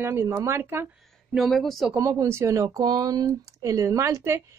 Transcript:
La misma marca. No me gustó cómo funcionó con el esmalte.